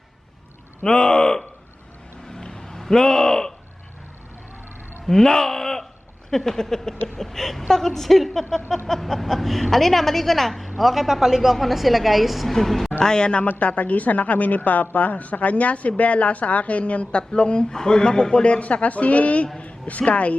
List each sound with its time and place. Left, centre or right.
0.9 s speech: centre
2.3 s a sound: centre
5.0 s a woman's voice: centre
13.0 s speech: left
13.6 s a woman's voice: left
18.6 s a woman's voice: left